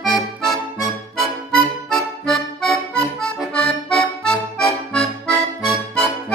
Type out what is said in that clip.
(no speech)